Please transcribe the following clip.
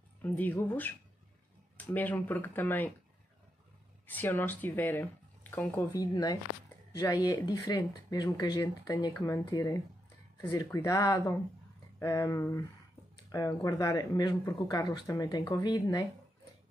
Digo-vos, mesmo porque também, se eu não estiver com Covid, não é? Já é diferente, mesmo que a gente tenha que manter, fazer cuidado, guardar, mesmo porque o Carlos também tem Covid, né?